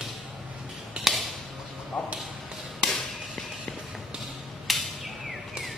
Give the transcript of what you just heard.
Bóng.